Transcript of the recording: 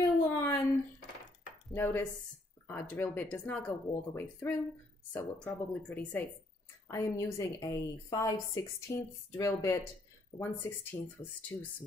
Drill on. Notice our drill bit does not go all the way through, so we're probably pretty safe. I am using a 5/16 drill bit. The 1/16 was too small.